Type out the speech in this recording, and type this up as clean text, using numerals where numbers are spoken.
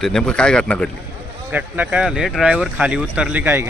ते नेमकं काय घटना घडली? घटना काय आली, ड्रायव्हर खाली उतरले काय.